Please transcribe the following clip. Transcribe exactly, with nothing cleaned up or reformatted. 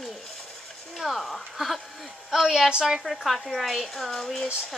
No. Oh yeah, sorry for the copyright. Uh, we just